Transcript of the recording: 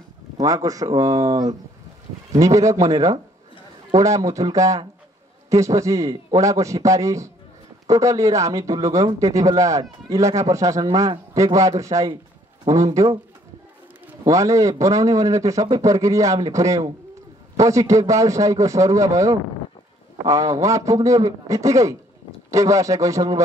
उहाँको निवेदक बनेर ओडा मुचुल्का, त्यसपछि ओडाको सिफारिस टोटल लिएर हामी दुल्लु गयौँ। त्यति बेला इलाका प्रशासनमा टेकबहादुर साई हुनुहुन्थ्यो। उहाँले बनाउने भनेर त्यो सबै प्रक्रिया हामीले पुर्यायौँ। पछि टेकबहादुर साईको सरुवा भयो। उहाँ पुग्ने बित्तिकै टेकबहादुर साई गइसक्नु।